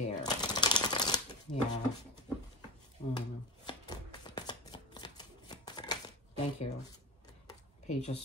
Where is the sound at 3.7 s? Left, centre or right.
Centre.